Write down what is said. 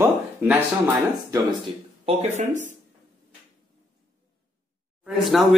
National minus domestic. Okay friends. Now